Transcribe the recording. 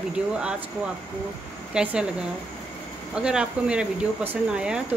Video आज को आपको कैसा लगा? अगर आपको मेरा वीडियो पसंद आया तो।